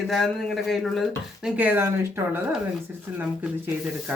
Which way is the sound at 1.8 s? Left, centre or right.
Right.